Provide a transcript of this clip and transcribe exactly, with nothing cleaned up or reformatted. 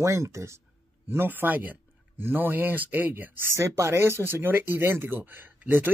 Fuentes no fallan. No es ella. Se parecen, señores, idénticos. Le estoy